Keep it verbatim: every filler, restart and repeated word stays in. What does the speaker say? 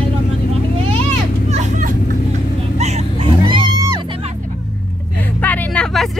Tarik nafas.